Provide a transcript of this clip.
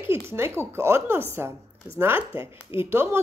Prekid nekog odnosa, znate, i to.